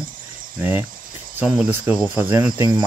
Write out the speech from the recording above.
né? São mudas que eu vou fazendo, tem